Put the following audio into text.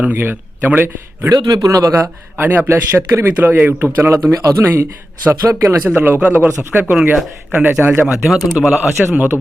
जाणून घेऊयात. त्यामुळे व्हिडिओ तुम्ही पूर्ण बघा आणि आपल्या शेतकरी मित्र या यूट्यूब चॅनलला तुम्ही अजूनही सबस्क्राईब केलं नसेल तर लवकरात लवकर सबस्क्राईब करून घ्या, कारण या चॅनलच्या माध्यमातून तुम्हाला असेच महत्त्वपूर्ण.